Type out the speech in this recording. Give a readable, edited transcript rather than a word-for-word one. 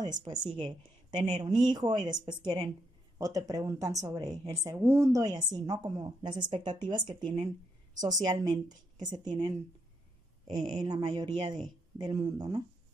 Después sigue tener un hijo y después quieren o te preguntan sobre el segundo y así, ¿no? Como las expectativas que tienen socialmente, que se tienen en la mayoría del mundo, ¿no?